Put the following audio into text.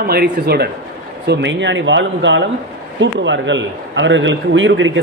மகரிஷி சொல்றார். ஸோ மெய்ஞானி வாழும் காலம் தூற்றுவார்கள், அவர்களுக்கு உயிர் கிடைக்க.